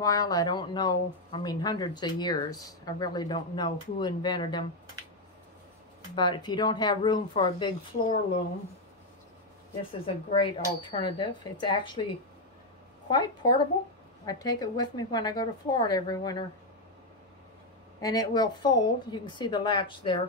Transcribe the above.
While I don't know, I mean hundreds of years, I really don't know who invented them. But if you don't have room for a big floor loom, this is a great alternative. It's actually quite portable. I take it with me when I go to Florida every winter. And it will fold. You can see the latch there.